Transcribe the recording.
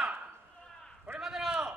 これまでの。